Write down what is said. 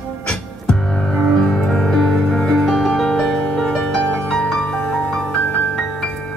(no speech)